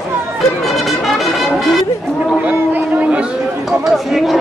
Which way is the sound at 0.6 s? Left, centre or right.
Centre.